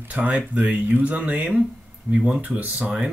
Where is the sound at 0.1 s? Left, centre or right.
Right.